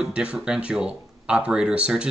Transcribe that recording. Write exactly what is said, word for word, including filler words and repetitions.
Differential operator searches.